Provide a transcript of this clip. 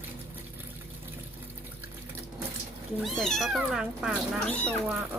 กินเสร็จก็ต้องล้างปากล้างตัว